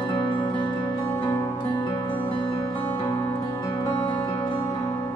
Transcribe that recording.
(no speech)